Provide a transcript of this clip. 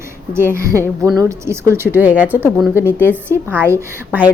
যে বুনুর স্কুল ছুটি হয়ে গেছে, তো বুনুকে নিতে এসেছি। ভাইয়ের।